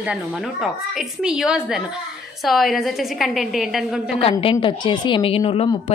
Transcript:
Dhanu Manu talks. It's me yours Dhanu. So ఈరోజు వచ్చేసి content ఏంటనుకుంటున్నా, content వచ్చేసి ఎమ్మిగనూరులో 30